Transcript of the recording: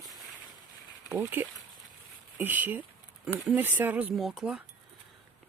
Поки іще не вся розмокла.